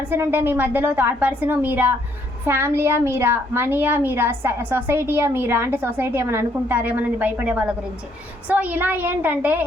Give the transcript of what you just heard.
Person ఉంటే మీ మధ్యలో third person మీరా, ఫ్యామిలీయా మీరా, మనీయా మీరా, సొసైటీయా మీరా, అంటే సొసైటీ ఏమైనా అనుకుంటారేమోనని భయపడే వాళ్ళ గురించి. సో ఇలా ఏంటంటే